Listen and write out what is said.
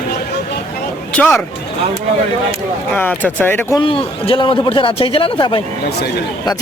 চর। আচ্ছা আচ্ছা, এটা কোন জেলার মধ্যে পড়ছে? রাজশাহী জেলা না চাপাই? রাজশাহী।